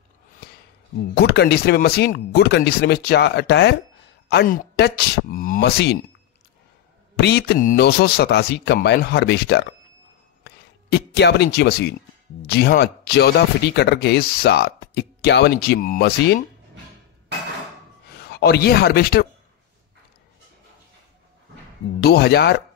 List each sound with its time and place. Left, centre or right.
1.1 s speech: left
7.2 s speech: left
10.4 s a sound: left
12.4 s speech: left
18.2 s speech: left
22.0 s speech: left